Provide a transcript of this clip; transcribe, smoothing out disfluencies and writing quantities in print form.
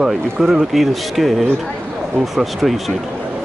Right, you've got to look either scared or frustrated.